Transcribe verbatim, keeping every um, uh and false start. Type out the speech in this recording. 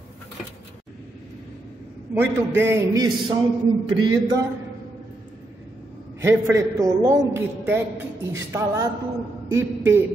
Muito bem, missão cumprida. Refletor Longtec instalado, I P.